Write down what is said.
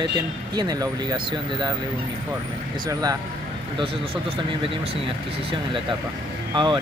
Tiene la obligación de darle un uniforme, es verdad. Entonces nosotros también venimos en adquisición en la etapa. Ahora,